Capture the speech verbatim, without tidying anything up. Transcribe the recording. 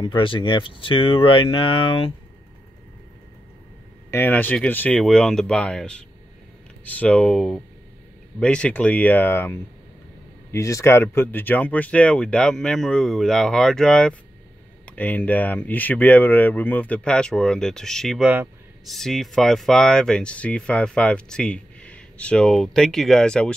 I'm pressing F two right now, and as you can see, we're on the BIOS. So basically, um, you just gotta put the jumpers there without memory, without hard drive, and um, you should be able to remove the password on the Toshiba C fifty-five and C fifty-five T. So thank you guys. I will.